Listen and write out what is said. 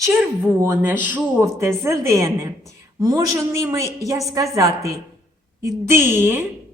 Червоне, жовте, зелене. Можу ними я сказати: йди.